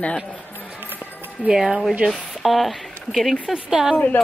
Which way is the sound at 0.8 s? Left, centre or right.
Right.